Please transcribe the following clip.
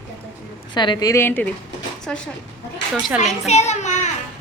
సరే అయితే ఇదేంటిది? సోషల్. సోషల్ ఎంత?